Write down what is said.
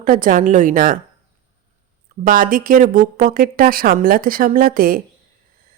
জানলই না। বাদিকের বুক পকেটটা সামলাতে সামলাতে।